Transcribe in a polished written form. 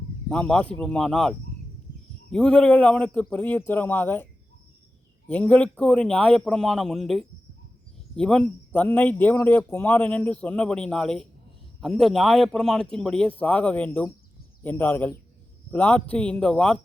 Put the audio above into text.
நாம் வாசிப்போமானால், யூதர்கள் அவனுக்கு பிரதியுத்தரமாக, எங்களுக்கு ஒரு நியாயப்பிரமாணம் உண்டு, இவன் தன்னை தேவனுடைய குமாரன் என்று சொன்னபடினாலே அந்த நியாயப்பிரமாணத்தின்படியே சாக வேண்டும் என்றார்கள். பிலாத்து இந்த வார்த்தை.